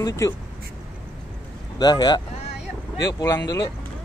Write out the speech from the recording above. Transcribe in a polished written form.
Lucu. Udah ya. Yuk pulang dulu.